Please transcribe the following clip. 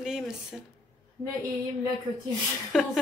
İyi misin? Ne iyiyim ne kötüyüm.